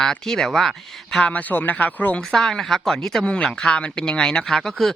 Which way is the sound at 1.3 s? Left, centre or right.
Left.